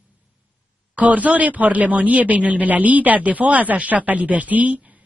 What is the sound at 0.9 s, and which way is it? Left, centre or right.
Speech, right.